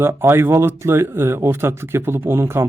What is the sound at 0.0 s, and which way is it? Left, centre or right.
Speech, right.